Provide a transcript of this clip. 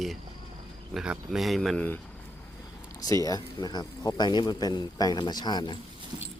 นะครับ ไม่ให้มัน เสียนะครับ เพราะแปลงนี้มันเป็นแปลงธรรมชาตินะ